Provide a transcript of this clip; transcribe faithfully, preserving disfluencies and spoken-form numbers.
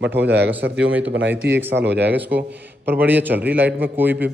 But हो जाएगा, सर्दियों में ही तो बनाई थी, एक साल हो जाएगा इसको, पर बढ़िया चल रही लाइट में कोई भी।